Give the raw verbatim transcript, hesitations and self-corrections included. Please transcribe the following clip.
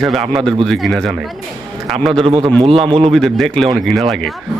হিসাবে আপনাদের প্রতি ঘৃণা জানাই। में আপনাদের মতো মোল্লা মৌলবীদের দেখলে অনেক ঘৃণা লাগে।